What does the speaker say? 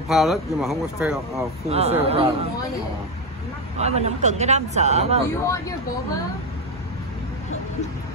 Pilot nhưng mà không có full self drive. Thôi mình không cần cái đó, mình sợ phải không? You want your boba?